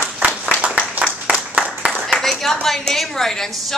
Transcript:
And they got my name right. I'm so